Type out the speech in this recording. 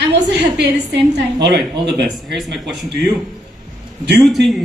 I'm also happy at the same time. All right, all the best. Here's my question to you. Do you think